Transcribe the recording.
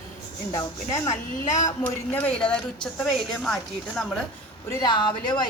ഉണ്ടാവും. പിന്നെ നല്ല മൊരിഞ്ഞ വെയിൽ, അതായത് ഉച്ചത്തെ വെയിൽ മാറ്റിയിട്ട് നമ്മൾ ഒരു രാവിലെ.